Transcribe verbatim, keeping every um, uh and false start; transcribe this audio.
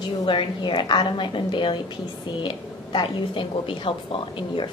You learn here at Adam Lightman Bailey P C that you think will be helpful in your